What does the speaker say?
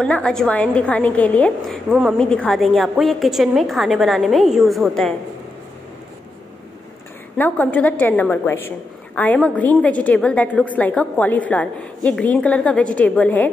बोलना अजवाइन दिखाने के लिए, वो मम्मी दिखा देंगे आपको। ये किचन में खाने बनाने में यूज़ होता है। Now come to the 10 number question. I am a green vegetable that looks like a cauliflower. ये ग्रीन कलर का वेजिटेबल है।